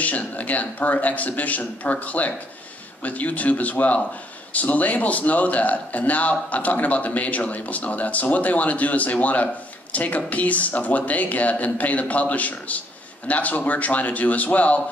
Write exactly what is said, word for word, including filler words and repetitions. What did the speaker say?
Again, per exhibition, per click, with YouTube as well. So the labels know that, and now I'm talking about the major labels know that. So what they want to do is they want to take a piece of what they get and pay the publishers. And that's what we're trying to do as well.